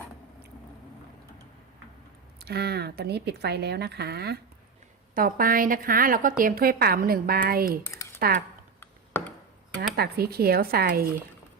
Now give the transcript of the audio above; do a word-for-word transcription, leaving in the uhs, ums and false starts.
อ่า ตอนนี้ปิดไฟแล้วนะคะ ต่อไปนะคะเราก็เตรียมถ้วยเปล่ามาหนึ่งใบ ตัก นะตักสีเขียวใส่